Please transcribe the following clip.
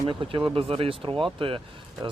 Ми хотіли би зареєструвати.